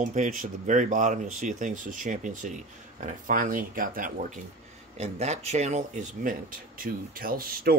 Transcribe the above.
Homepage to the very bottom, you'll see a thing that says Champion City, and I finally got that working. And that channel is meant to tell stories.